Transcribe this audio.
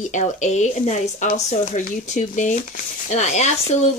And that is also her YouTube name. And I absolutely